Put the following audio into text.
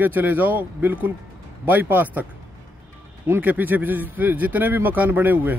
चले जाओ बिल्कुल बाईपास तक, उनके पीछे पीछे जितने भी मकान बने हुए।